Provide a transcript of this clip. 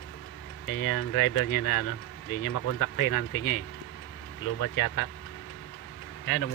Yan yung driver niya na ano, hindi niya makontak pahinante niya eh. Lubat yata. Ayan,